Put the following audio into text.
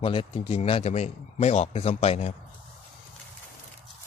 เมล็ดจริงๆ น่าจะไม่ออกด้วยซ้ำไปนะครับ